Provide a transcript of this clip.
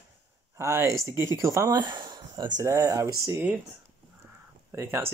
Hi, it's the Geeky Cool Family, and today I received, you can't see.